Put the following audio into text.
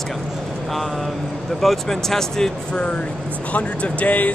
The boat's been tested for hundreds of days.